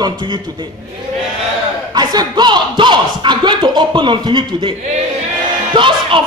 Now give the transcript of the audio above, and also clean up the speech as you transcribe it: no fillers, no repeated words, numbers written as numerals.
Unto you today. I said, God, doors are going to open unto you today. Doors of